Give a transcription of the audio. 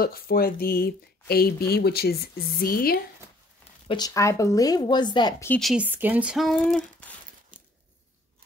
Look for the AB, which is Z, which I believe was that peachy skin tone.